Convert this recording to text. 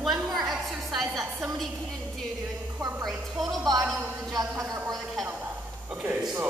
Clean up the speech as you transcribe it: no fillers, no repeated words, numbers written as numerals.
One more exercise that somebody couldn't do to incorporate total body with the Jughugger or the kettlebell. Okay, so